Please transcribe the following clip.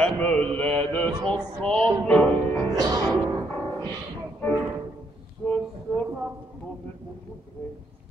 Même les deux ensemble, ce sera comme vous voudrez.